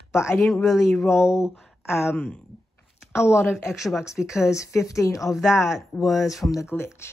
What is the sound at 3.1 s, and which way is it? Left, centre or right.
Speech, left.